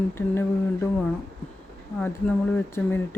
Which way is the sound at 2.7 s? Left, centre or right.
Centre.